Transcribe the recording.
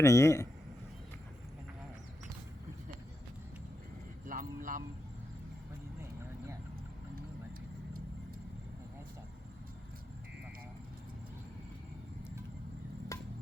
อย่างนี้ ลำลำ วันนี้เหนื่อยไหมวันเนี้ยวันนี้เหมือน เหนื่อยง่ายจัด มาพอละ